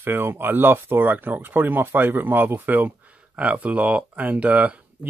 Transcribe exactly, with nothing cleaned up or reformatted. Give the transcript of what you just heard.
Film. I love Thor Ragnarok. It's probably my favourite Marvel film out of the lot. And uh,